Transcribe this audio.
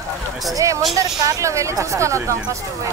ఏ ముందర కార్లో వెళ్ళి చూసుకొని వద్దాం ఫస్ట్.